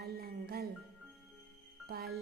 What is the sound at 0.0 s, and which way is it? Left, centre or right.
Music, right.